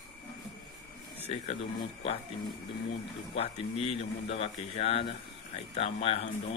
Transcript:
Cerca do mundo do quarto de milho, o mundo da vaquejada. Aí tá a Maia Randon.